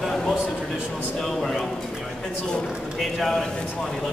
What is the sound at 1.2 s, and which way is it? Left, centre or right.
Speech, centre.